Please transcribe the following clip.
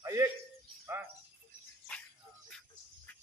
ไปอีก มา